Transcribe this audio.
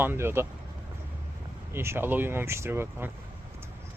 Diyordu. İnşallah uyumamıştır bakalım.